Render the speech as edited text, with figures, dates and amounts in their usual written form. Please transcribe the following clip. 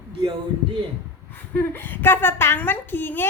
เดียวนี่ กะสตางค์มันขี้แง